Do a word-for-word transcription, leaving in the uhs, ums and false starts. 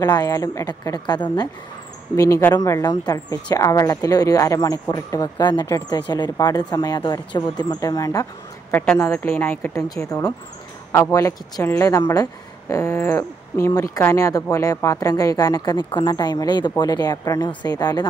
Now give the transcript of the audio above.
ായാലും ഇടയ്ക്കിടയ്ക്ക് അതൊന്ന് വിനിഗറും വെള്ളവും തിളപ്പിച്ച് ആ വെള്ളത്തിൽ ഒരു അരമണിക്കൂർ ഇട്ട് വെക്കുക. എന്നിട്ട് എടുത്ത് വെച്ചാൽ ഒരുപാട് സമയം അത് ഉരച്ച് ബുദ്ധിമുട്ടും വേണ്ട, പെട്ടെന്ന് അത് ക്ലീനായി കിട്ടുകയും ചെയ്തോളും. അതുപോലെ കിച്ചണിൽ നമ്മൾ മീൻ മുറിക്കാൻ അതുപോലെ പാത്രം കഴുകാനൊക്കെ നിൽക്കുന്ന ടൈമിൽ ഇതുപോലെ ഒരു ഏപ്രൺ യൂസ് ചെയ്താൽ.